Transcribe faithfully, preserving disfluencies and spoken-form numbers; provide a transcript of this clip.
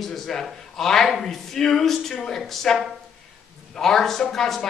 Is that I refuse to accept our subconscious mind.